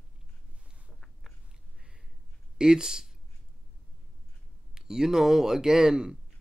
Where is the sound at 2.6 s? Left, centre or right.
Centre.